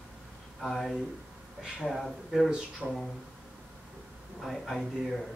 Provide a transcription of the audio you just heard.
I had very strong my idea.